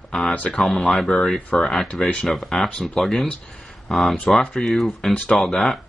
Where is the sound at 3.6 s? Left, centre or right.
Centre.